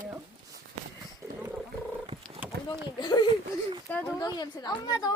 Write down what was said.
엉덩이 엉덩이 냄새 나. 엄마.